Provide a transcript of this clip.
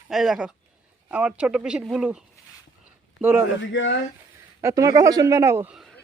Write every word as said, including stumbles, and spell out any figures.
এই দেখো আমার ছোট পিসির বুলু দৌড়ালো, আর তোমার কথা শুনবে না ও।